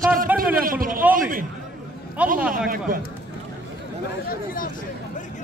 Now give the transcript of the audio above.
1 million puli bor. Amin. Allohu akbar.